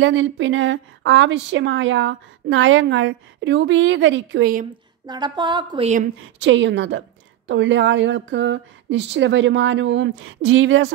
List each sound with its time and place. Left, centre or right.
0.0 s speech: right
5.0 s speech: centre
6.4 s speech: right